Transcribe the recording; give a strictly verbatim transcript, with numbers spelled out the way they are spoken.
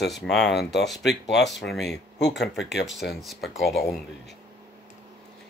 This man doth speak blasphemy. Who can forgive sins but God only?